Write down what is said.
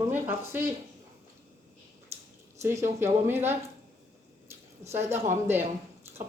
บ่มีผักซี่ สีเขียวๆ บ่มีเลย ใส่แต่หอมแดงกับ